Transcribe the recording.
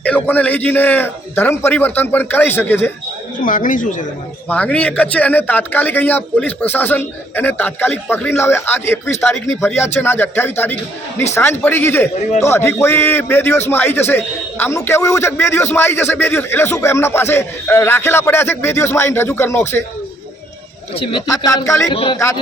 એ લોકોને લઈ જઈને ધર્મ પરિવર્તન પણ કરાવી શકે છે. શું માગણી શું છે તમારી? માંગણી એક જ છે, એને તાત્કાલિક અહીંયા પોલીસ પ્રશાસન એને તાત્કાલિક પકડીને લાવે. આજ 21 તારીખની ફરિયાદ છે અને આજ 28 તારીખની સાંજ પડી ગઈ છે, તો હજી કોઈ 2 દિવસમાં આવી જશે. આમનું કહેવું એવું છે કે 2 દિવસમાં આવી જશે. 2 દિવસ એટલે શું કે એમના પાસે રાખેલા પડ્યા છે કે 2 દિવસમાં આવીને રજૂ કરી નાખશે? આ તાત્કાલિક.